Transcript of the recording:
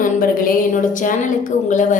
நண்பர்களே, என்னோட சேனலுக்கு உங்களை.